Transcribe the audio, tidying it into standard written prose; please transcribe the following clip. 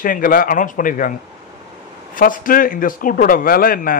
விஷயங்களை அனௌன்ஸ் பண்ணியிருக்காங்க. ஃபஸ்ட்டு இந்த ஸ்கூட்டரோட விலை என்ன?